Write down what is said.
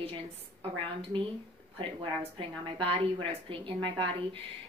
Agents around me, what I was putting on my body, what I was putting in my body.